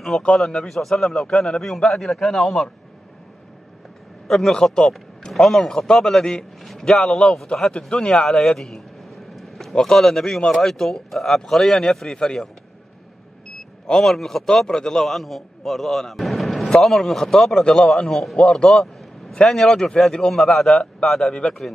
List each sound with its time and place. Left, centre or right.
0.1 s a man's voice: centre
0.5 s a man's voice: centre
4.3 s speech: centre
5.3 s a man's voice: centre
14.0 s a man's voice: centre
17.9 s a man's voice: centre